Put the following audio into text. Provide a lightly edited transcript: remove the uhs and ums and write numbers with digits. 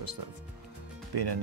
That have been in.